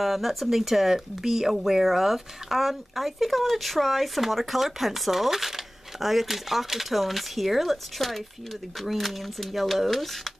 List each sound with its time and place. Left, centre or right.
0.0 s speech: centre